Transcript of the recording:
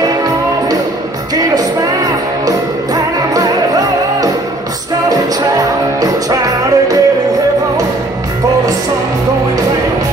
Get a smile, dynamite love, stuff and child. Try to get a hip on for the sun going down.